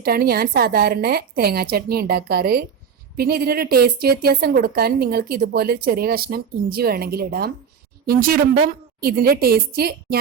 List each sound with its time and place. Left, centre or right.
0.0 s a woman's voice: right